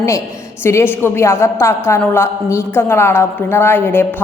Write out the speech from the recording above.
തന്നെ സുരേഷ് ഗോപി അകത്താക്കാനുള്ള നീക്കങ്ങളാണ് പിണറായിയുടെ.